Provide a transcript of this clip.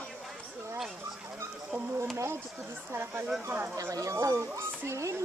Como o médico disse que era para levar, Ela ia andar. Ou se ele.